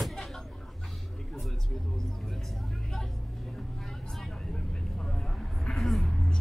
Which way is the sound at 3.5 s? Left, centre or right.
Centre.